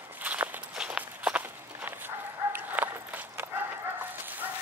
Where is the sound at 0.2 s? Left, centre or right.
Right.